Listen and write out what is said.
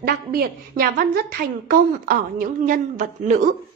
Đặc biệt, nhà văn rất thành công ở những nhân vật nữ.